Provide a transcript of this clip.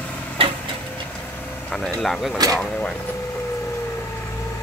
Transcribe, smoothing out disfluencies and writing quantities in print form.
Anh này anh làm rất là gọn các bạn.